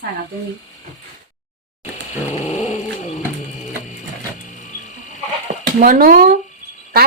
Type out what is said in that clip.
सांगा तुम्ही. मनू. काय?